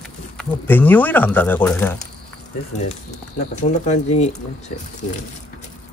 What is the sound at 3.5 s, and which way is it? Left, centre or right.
Speech, left.